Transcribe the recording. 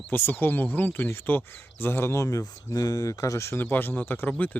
По сухому ґрунту ніхто з агрономів не каже, що не бажано так робити.